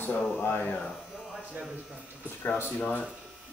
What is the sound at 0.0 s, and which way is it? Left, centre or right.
Speech, left.